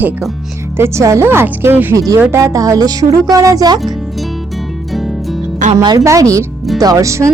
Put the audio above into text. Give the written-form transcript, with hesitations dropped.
থেকো। তো চলো আজকের ভিডিওটা তাহলে শুরু করা যাক। আমার বাড়ির দর্শন।